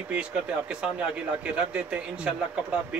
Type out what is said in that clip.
पेश करते हैं, आपके सामने आगे ला के रख देते हैं। इंशाल्लाह कपड़ा।